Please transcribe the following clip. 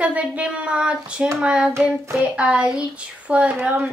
Să vedem ce mai avem pe aici fără.